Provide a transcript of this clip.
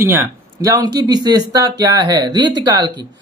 या उनकी विशेषता क्या है रीतिकाल की।